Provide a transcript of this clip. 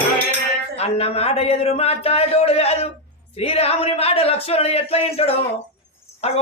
అన్న మాట ఎదురు మాట్లాడేటోడు కాదు. శ్రీరాముని మాట లక్ష్మణుడు ఎట్లా వింటాడో.